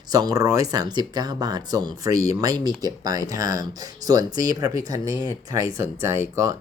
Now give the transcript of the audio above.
239 บาทส่งฟรีไม่มีเก็บปลายทาง ส่วนจี้พระพิฆเนศใครสนใจก็